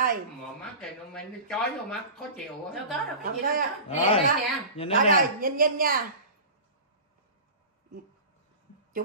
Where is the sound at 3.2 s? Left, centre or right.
Right.